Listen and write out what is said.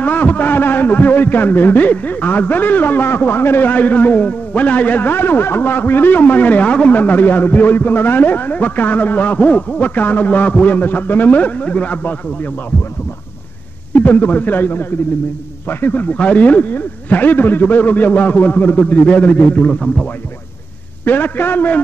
അല്ലാഹു തആല എന്ന് ഉപയോഗിക്കാൻ വേണ്ടി അസലിൽ അള്ളാഹു അങ്ങനെയായിരുന്നു, വലാ യസാലു അള്ളാഹു ഇനിയും അങ്ങനെയാകും എന്നറിയാൻ ഉപയോഗിക്കുന്നതാണ് വക്കാനല്ലാഹു വക്കാനല്ലാഹു എന്ന ശബ്ദമെന്ന് ഇബ്നു അബ്ബാസ് റളിയല്ലാഹു അൻഹു. ഇപ്പൊ എന്ത് മനസ്സിലായി നമുക്കിതിൽ നിന്ന്? സഹീഹുൽ ബുഖാരിയിൽ സഈദ് ബിൻ ജുബൈർ റളിയല്ലാഹു അൻഹു തൊട്ട് നിവേദനം ചെയ്തിട്ടുള്ള സംഭവമായത്. പിഴക്കാൻ വേണ്ടി.